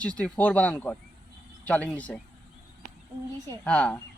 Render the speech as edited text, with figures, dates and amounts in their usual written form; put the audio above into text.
তুই ফোর বানান কর, চল ইংলিশে। ইংলিশে? হ্যাঁ।